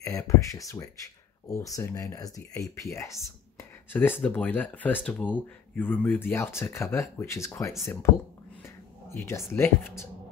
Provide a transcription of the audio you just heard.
Air pressure switch, also known as the APS. So this is the boiler. First of all, you remove the outer cover, which is quite simple. You just lift.